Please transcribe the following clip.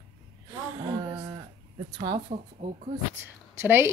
The 12th of August. Today.